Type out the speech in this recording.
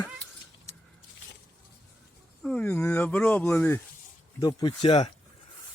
Ну, він не оброблений до пуття.